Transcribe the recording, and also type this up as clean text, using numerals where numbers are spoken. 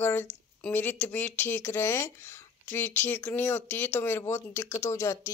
अगर मेरी तबीयत ठीक रहे, तबीयत ठीक नहीं होती तो मेरे बहुत दिक्कत हो जाती।